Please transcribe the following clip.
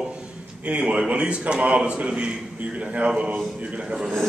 Anyway, when these come out, it's going to be, you're going to have a